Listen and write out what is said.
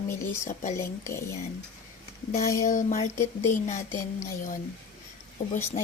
Mamili sa palengke, ayan. Dahil market day natin ngayon, ubos na.